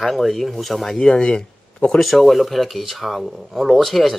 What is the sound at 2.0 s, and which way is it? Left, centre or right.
Speech, centre.